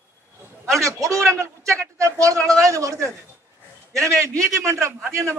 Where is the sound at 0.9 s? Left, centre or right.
Right.